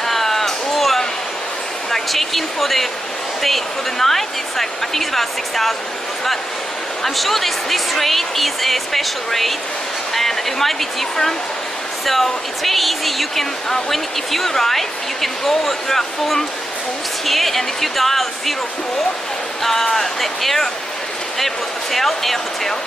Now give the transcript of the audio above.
Or like check-in for the day, for the night, it's like, I think it's about 6,000 rubles. But I'm sure this rate is a special rate and it might be different. So it's very easy. You can, if you arrive, you can go, there are phone booths here, and if you dial 04, the airport hotel, air hotel.